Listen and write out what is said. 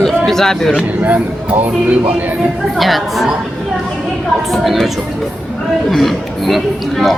Güzel bir ürün. Yani ağırlığı var yani. Evet. 30 bin lira çok. Bunu no.